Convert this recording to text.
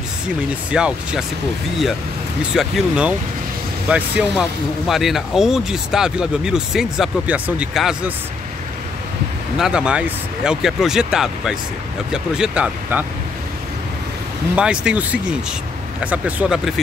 De cima inicial, que tinha ciclovia, isso e aquilo, não. Vai ser uma arena onde está a Vila Belmiro, sem desapropriação de casas, nada mais. É o que é projetado, vai ser. É o que é projetado, tá? Mas tem o seguinte, essa pessoa da prefeitura